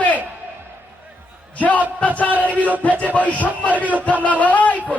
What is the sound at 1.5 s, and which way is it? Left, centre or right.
Speech, left.